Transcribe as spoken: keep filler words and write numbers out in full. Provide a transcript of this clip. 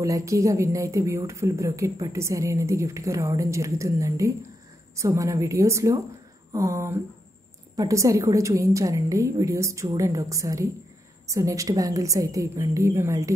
లక్కీగా విన్ అయితే beautiful brocade పట్టు శారీ అనేది గిఫ్ట్గా రావడం జరుగుతుందండి. సో మన వీడియోస్లో పట్టు శారీ కూడా చూపించానండి, వీడియోస్ చూడండి ఒకసారి. So next bangles అయితే ఇవ్వండి. ఇవి మల్టీ.